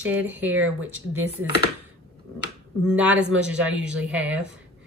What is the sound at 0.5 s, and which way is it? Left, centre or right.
Speech, right.